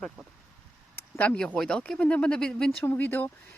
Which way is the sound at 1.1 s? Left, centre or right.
Centre.